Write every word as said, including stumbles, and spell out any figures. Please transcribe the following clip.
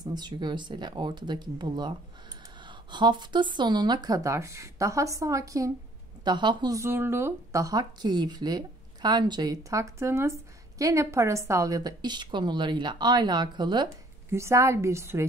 Şu görsele, ortadaki balığa. Hafta sonuna kadar daha sakin, daha huzurlu, daha keyifli kancayı taktığınız, gene parasal ya da iş konularıyla alakalı güzel bir süreç.